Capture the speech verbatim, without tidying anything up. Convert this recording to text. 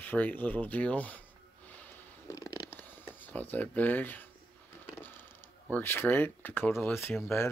Freight little deal. About that big. Works great. Dakota lithium battery.